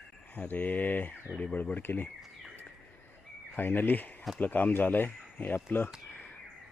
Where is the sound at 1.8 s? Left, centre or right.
Left.